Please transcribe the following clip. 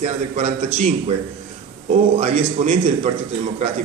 Del 45 o agli esponenti del Partito Democratico.